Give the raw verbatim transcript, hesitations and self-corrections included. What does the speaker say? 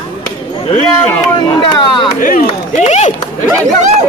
Munda.